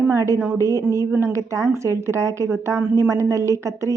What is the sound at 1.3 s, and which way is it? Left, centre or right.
A woman's voice, right.